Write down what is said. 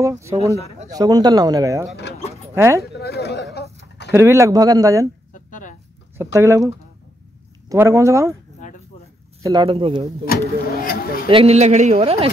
100 quintal ना होने का यार, हैं? फिर भी लगभग अंदाजन 70 के लगभग। तुम्हारा कौन सा गाँव? अच्छा लाडनपुर के। एक नीला खड़ी हो रहा है।